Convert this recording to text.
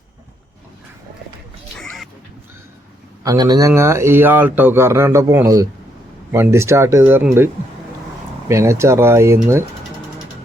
അങ്ങനെ ഞങ്ങൾ ഈ ആൾട്ടോക്കാരനെ കണ്ടാ പോണത്. വണ്ടി സ്റ്റാർട്ട് ചെയ്തിട്ടുണ്ട്. ഞങ്ങൾ ചെറായിന്ന്.